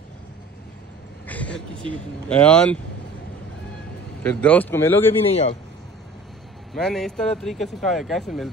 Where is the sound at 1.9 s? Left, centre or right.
Centre.